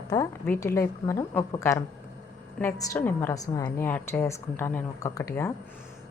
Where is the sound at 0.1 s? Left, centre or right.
Centre.